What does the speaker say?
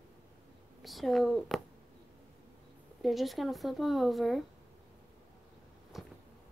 So you're just going to flip them over.